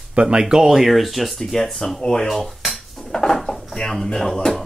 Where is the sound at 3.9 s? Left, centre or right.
Centre.